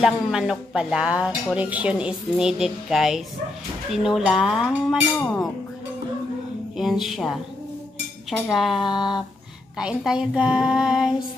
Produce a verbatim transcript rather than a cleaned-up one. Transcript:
Tinolang manok pala. Correction is needed, guys. Tinolang manok. Yan siya. Charap. Kain tayo, guys.